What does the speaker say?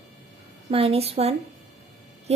minus 1.